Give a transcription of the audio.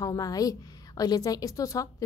ठाउँमा है। अहिले चाहिँ यस्तो छ।